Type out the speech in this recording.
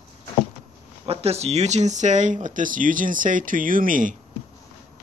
What does Eugene say? What does Eugene say to Yumi?